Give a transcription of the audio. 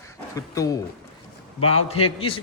ชุดตู้บาวเทค